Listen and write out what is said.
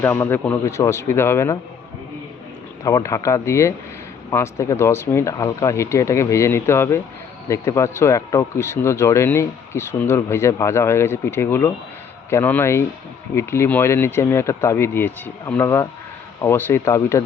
আমাদের কোনো কিছু অসুবিধা হবে না। তারপর ঢাকা দিয়ে 5 থেকে 10 মিনিট হালকা হিটে এটাকে ভেজে নিতে হবে। দেখতে পাচ্ছ একটাও কী সুন্দর জড়েনি, কি সুন্দর ভাজা হয়ে গেছে পিঠেগুলো। কেননা এই ইডলি ময়লের নিচে আমি একটা তাবি দিয়েছি, আপনারা অবশ্যই তাবিটা।